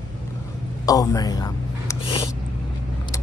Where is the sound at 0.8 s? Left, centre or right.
Centre.